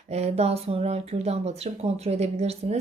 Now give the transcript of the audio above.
Daha sonra kürdan batırıp kontrol edebilirsiniz.